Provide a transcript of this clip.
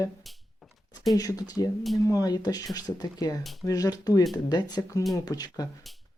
Скажіть, що тут є? Немає. Та що ж це таке? Ви жартуєте, де ця кнопочка?